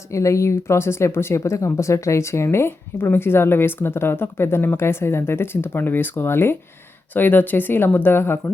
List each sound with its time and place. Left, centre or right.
0.1 s speech: left